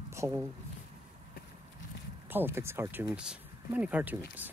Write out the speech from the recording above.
Politics cartoons. Many cartoons.